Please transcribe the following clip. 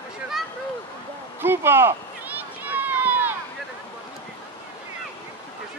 Kuba!